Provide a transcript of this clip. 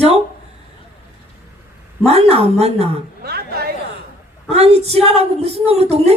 맞나 안 맞나? 아니 지랄하고 무슨 놈의 동네.